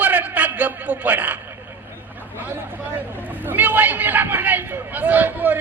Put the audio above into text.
ओरडता गप्प पडा. मी वहिनीला म्हणायचो.